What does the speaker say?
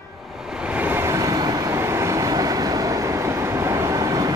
(no speech)